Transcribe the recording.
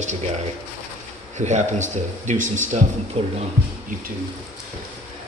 Just a guy who happens to do some stuff and put it on YouTube.